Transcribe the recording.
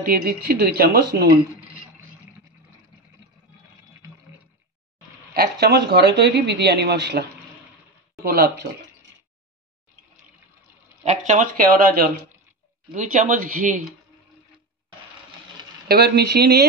দিয়ে দিচ্ছি 2 চামচ নুন, 1 চামচ ঘরে তৈরি বিরিয়ানি মশলা, গোলাপ জল, 1 চামচ কেওড়া জল, 2 চামচ ঘি। এবার মিশিয়ে নিয়ে।